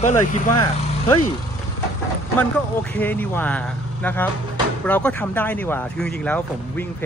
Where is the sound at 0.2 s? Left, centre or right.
Centre.